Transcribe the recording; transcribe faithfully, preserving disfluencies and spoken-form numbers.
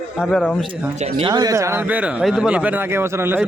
నా పేరు వంశీ. నీ పేరు, ఛానల్ పేరు? నీ రైతు బలం. పేరు నాకేం అవసరం లేదు.